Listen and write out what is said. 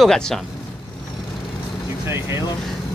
Still got some. You say Halo?